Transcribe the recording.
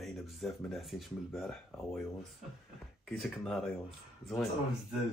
عينا بزاف، ما ناعسينش من البارح. هو يونس، كي جاك النهار يونس؟ زوين. بزاف.